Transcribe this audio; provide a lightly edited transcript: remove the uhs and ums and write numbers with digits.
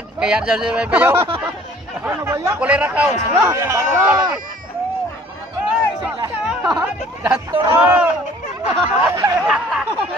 Kaya dyan sa may bayo. Kulera ka. Dato.